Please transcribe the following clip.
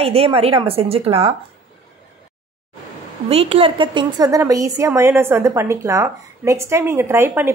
இதே மாதிரி நம்ம செஞ்சுக்கலாம். வீட்டில் இருக்க திங்ஸ் வந்து நம்ம ஈஸியாக மயோனஸ் வந்து பண்ணிக்கலாம். நெக்ஸ்ட் டைம் நீங்கள் ட்ரை பண்ணி.